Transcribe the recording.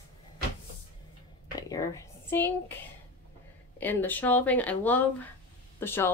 Got your sink and the shelving. I love the shelving.